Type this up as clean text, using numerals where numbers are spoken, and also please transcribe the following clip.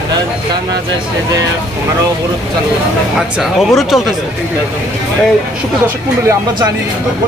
জানা যাচ্ছে যে ওনারা অবরোধ চালু হচ্ছে। আচ্ছা, অবরোধ চলতেছে। এই সুপ্রিয় দর্শক মণ্ডলী, আমরা জানি।